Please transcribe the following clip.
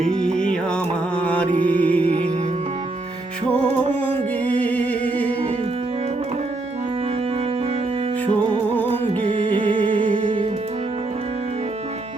আমারি সঙ্গী, সঙ্গী।